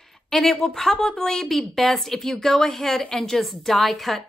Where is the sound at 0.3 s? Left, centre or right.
Centre.